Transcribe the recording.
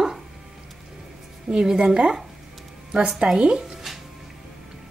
ఈ విధంగా వస్తాయి.